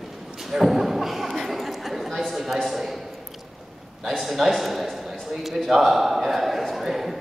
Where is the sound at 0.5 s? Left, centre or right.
Centre.